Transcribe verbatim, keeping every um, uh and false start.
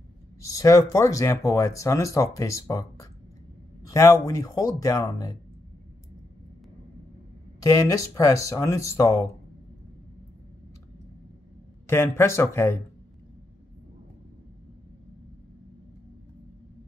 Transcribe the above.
So for example, let's uninstall Facebook. Now when you hold down on it, then just press uninstall, then press okay.